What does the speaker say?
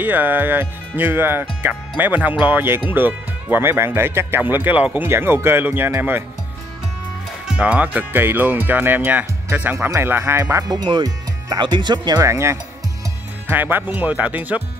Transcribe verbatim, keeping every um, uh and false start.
Như cặp mé bên hông lo vậy cũng được, và mấy bạn để chắc chồng lên cái lo cũng vẫn ok luôn nha anh em ơi. Đó, cực kỳ luôn cho anh em nha. Cái sản phẩm này là hai bát bốn mươi tạo tiếng súp nha các bạn nha. Hai bát bốn mươi tạo tiếng súp.